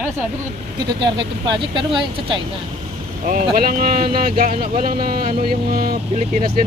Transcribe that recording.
Sabi ko, kay Duterte itong project, pero nga sa China. Oh, walang na ano yung Pilipinas din.